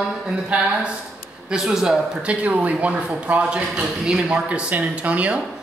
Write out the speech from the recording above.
In the past, this was a particularly wonderful project with Neiman Marcus San Antonio.